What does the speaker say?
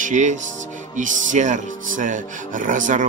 Честь и сердце разорвать.